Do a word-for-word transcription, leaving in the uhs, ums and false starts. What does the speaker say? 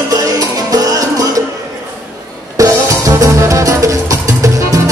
Bay baal ma.